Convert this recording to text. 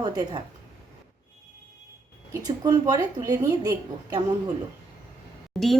হতে থাক। কিছুক্ষণ পরে তুলে নিয়ে দেখব কেমন হলো। ডিম।